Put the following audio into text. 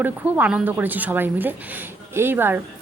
খুব আনন্দ করেছি সবাই মিলে। এইবার।